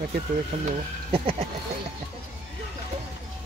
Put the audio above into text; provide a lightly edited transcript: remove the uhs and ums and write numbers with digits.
Aquí te dejo, mi amor.